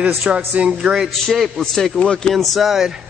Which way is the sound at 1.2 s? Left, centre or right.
Centre.